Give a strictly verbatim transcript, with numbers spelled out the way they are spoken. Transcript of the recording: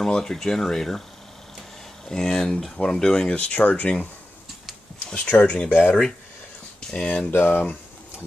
Thermoelectric generator, and what I'm doing is charging is charging a battery, and um,